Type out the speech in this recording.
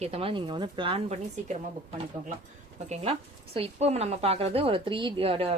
ஏற்ற மாதிரி நீங்கள் வந்து பிளான் பண்ணி சீக்கிரமாக புக் பண்ணிக்கோங்களா, ஓகேங்களா? ஸோ இப்போ நம்ம பார்க்குறது ஒரு த்ரீ.